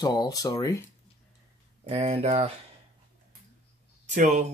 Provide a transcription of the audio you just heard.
Tall, sorry. And till